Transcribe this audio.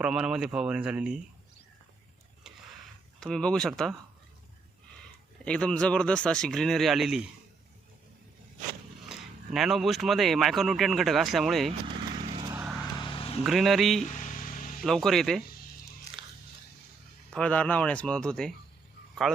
प्रमाणामध्ये फवारणी झालेली. तुम्ही बघू शकता, एकदम जबरदस्त अशी ग्रीनरी आलेली. नॅनो बूस्टमध्ये मायक्रोन्युट्रिएंट घटक असल्यामुळे ग्रीनरी लवकर येते, फळधारणा होण्यास मदत होते. काळ.